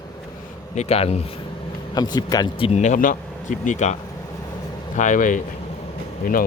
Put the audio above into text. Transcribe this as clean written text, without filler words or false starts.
ในการ ทำคลิปการกินนะครับเนาะคลิปนี้ก็ ถ่ายไว้ ให้น้อง